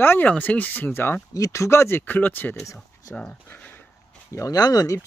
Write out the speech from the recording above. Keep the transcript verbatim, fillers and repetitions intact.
영양이랑 생식생장 이 두 가지 클러치에 대해서. 자, 영양은 입.